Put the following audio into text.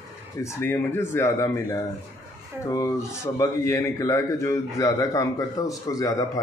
इसलिए मुझे ज़्यादा मिला है। तो सबक ये निकला कि जो ज़्यादा काम करता है उसको ज़्यादा फल।